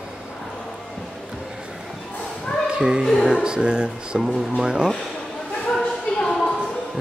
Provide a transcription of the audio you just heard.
Okay, that's some more of my art.